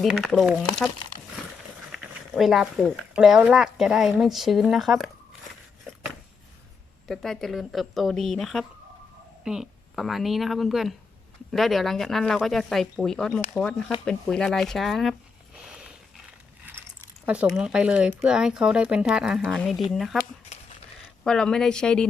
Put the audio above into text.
ดินโปร่งนะครับ เวลาปลูกแล้วรากจะได้ไม่ชื้นนะครับ จะได้เจริญเติบโตดีนะครับ นี่ประมาณนี้นะครับเพื่อนๆ แล้วเดี๋ยวหลังจากนั้นเราก็จะใส่ปุ๋ยออสโมคอสนะครับ เป็นปุ๋ยละลายช้านะครับ ผสมลงไปเลยเพื่อให้เขาได้เป็นธาตุอาหารในดินนะครับ เพราะเราไม่ได้ใช้ดิน